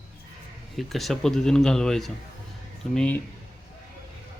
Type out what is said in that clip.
हे कशा पद्धतीने घालवायचं तुम्ही?